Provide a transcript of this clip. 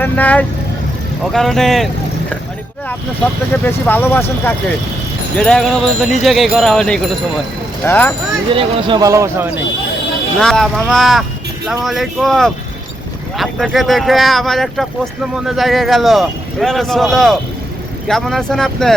নাই। ও কারণে। আপনি সব থেকে বেশি ভালোবাসেন কাকে? যেটা এখনো পর্যন্ত নিজেকেই করা হয়নি কোনো সময়। হ্যাঁ, নিজেরই কোনো সময় ভালোবাসা হয়নি। না মামা, আসসালামু আলাইকুম। আপনাকে দেখে আমার একটা প্রশ্ন মনে জায়গা গেল। একটু চলো, কেমন আছেন আপনি?